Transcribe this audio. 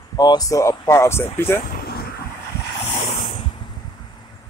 Also a part of St. Peter.